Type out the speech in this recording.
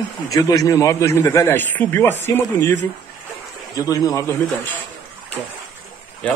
de 2009 e 2010. Aliás, subiu acima do nível de 2009 e 2010. Aqui, ó.